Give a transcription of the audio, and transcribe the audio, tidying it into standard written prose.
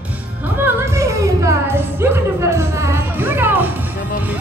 Come on, let me hear you guys. You can do better than that. Here we go.